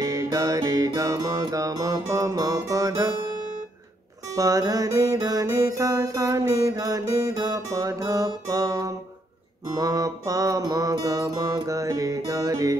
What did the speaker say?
ग रे ग म ग म प म प ध प ध नि ध नि सा सा नि ध नि ध प ध प म प म ग म ग रे ग रे।